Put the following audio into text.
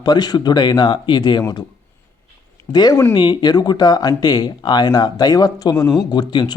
పరిశుద్ధుడైన ఈ దేవుడు. దేవుణ్ణి ఎరుగుట అంటే ఆయన దైవత్వమును గుర్తించు.